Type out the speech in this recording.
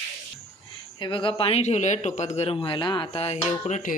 हे बघा, पाणी ठेवलं आहे टोपात गरम व्हायला. आता हे उकडत ठेव.